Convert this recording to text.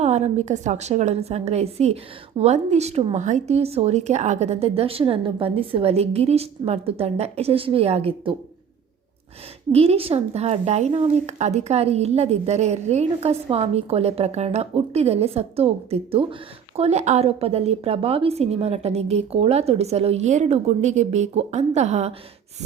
ಆರಂಭಿಕ ಸಾಕ್ಷ್ಯಗಳನ್ನು ಸಂಗ್ರಹಿಸಿ ಒಂದಿಷ್ಟು ಮಾಹಿತಿಯೂ ಸೋರಿಕೆ ಆಗದಂತೆ ದರ್ಶನನ್ನು ಬಂಧಿಸುವಲ್ಲಿ ಗಿರೀಶ್ ಮತ್ತು ತಂಡ ಯಶಸ್ವಿಯಾಗಿತ್ತು. ಗಿರೀಶ್ ಅಂತಹ ಡೈನಾಮಿಕ್ ಅಧಿಕಾರಿ ಇಲ್ಲದಿದ್ದರೆ ರೇಣುಕಾಸ್ವಾಮಿ ಕೊಲೆ ಪ್ರಕರಣ ಹುಟ್ಟಿದಲ್ಲೇ ಸತ್ತು ಹೋಗ್ತಿತ್ತು. ಕೊಲೆ ಆರೋಪದಲ್ಲಿ ಪ್ರಭಾವಿ ಸಿನಿಮಾ ನಟನಿಗೆ ಕೋಳ ತೊಡಿಸಲು ಎರಡು ಗುಂಡಿಗೆ ಬೇಕು ಅಂತಹ.